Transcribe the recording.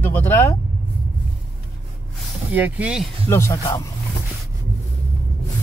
Para atrás y aquí lo sacamos.